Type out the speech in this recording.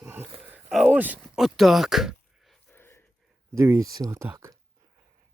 А ось отак. Дивіться, отак.